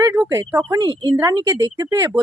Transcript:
ঢুকে তখনই ইন্দ্রাণীকে দেখতে পেয়ে।